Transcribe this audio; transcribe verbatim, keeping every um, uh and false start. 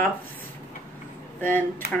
Off, then turn.